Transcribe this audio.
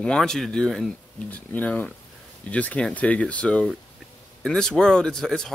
Want you to do, and you just can't take it. So in this world, it's hard.